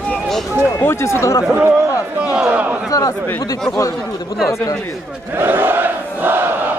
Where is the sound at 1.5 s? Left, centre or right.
Right.